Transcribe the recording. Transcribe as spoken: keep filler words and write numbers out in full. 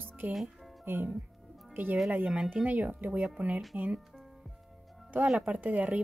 Que, eh, que lleve la diamantina. Yo le voy a poner en toda la parte de arriba.